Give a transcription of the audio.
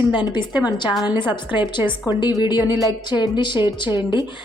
అనిపిస్తే మన ఛానల్ని సబ్స్క్రైబ్ చేసుకోండి, వీడియోని లైక్ చేయండి, షేర్ చేయండి.